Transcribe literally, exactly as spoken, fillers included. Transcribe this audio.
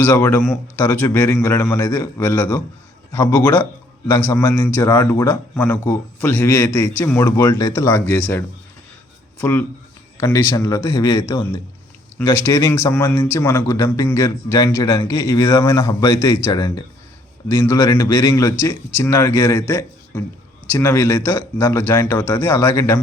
అవ్వడము, తరచూ బేరింగ్ వెళ్ళడం అనేది వెళ్ళదు. హబ్ కూడా దానికి సంబంధించి రాడ్ కూడా మనకు ఫుల్ హెవీ అయితే ఇచ్చి మూడు బోల్ట్లు అయితే లాక్ చేశాడు. ఫుల్ కండిషన్లో అయితే హెవీ అయితే ఉంది. ఇంకా స్టీరింగ్ సంబంధించి మనకు dumping gear join చేయడానికి ఈ విధమైన హబ్ అయితే ఇచ్చాడండి. దీంట్లో రెండు బేరింగ్లు వచ్చి చిన్న గేర్ అయితే చిన్న వీల్ అయితే దాంట్లో జాయింట్ అవుతుంది. అలాగే.